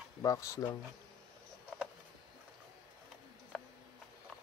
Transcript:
Box lang.